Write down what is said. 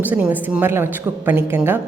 நிமிஷம் நீங்கள் சிம்மரில் வச்சு குக் பண்ணிக்கோங்க.